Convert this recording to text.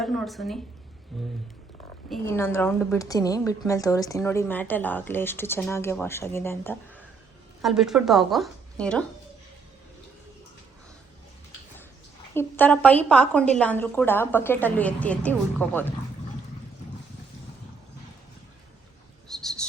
ನೋಡ್ಸುನಿ. ಈಗ ಇನ್ನೊಂದು ರೌಂಡ್ ಬಿಡ್ತೀನಿ, ಬಿಟ್ಟ ಮೇಲೆ ತೋರಿಸ್ತೀನಿ. ನೋಡಿ, ಮ್ಯಾಟೆಲ್ಲ ಆಗಲೇ ಎಷ್ಟು ಚೆನ್ನಾಗಿ ವಾಶ್ ಆಗಿದೆ ಅಂತ. ಅಲ್ಲಿ ಬಿಟ್ಬಿಟ್ಟು ಬಾ ಹೋಗು ನೀರು. ಈ ಥರ ಪೈಪ್ ಹಾಕೊಂಡಿಲ್ಲ ಅಂದರೂ ಕೂಡ ಬಕೆಟಲ್ಲೂ ಎತ್ತಿ ಎತ್ತಿ ಉಳ್ಕೋಬೋದು.